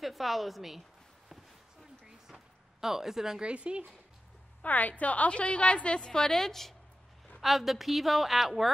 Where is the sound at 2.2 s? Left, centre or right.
Centre.